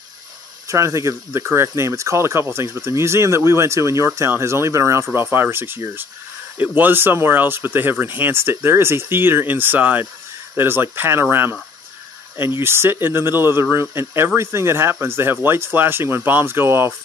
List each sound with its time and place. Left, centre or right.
0.7 s speech: right